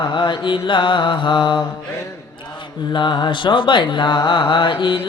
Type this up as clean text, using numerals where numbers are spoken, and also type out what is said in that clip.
ইলাহা লা, সবাই লা।